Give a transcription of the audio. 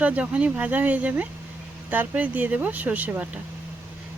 যখনই ভাজা হয়ে যাবে তারপরে দিয়ে দেবো সর্ষে বাটা।